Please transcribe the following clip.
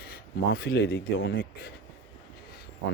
মাহফিল এদিক দিয়ে অনেক।